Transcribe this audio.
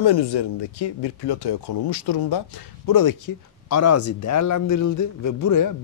Hemen üzerindeki bir platoya konulmuş durumda. Buradaki arazi değerlendirildi ve buraya